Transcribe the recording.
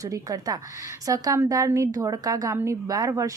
મજૂરી કરતા સહકામદારની ધોળકા ગામની 12 વર્ષ.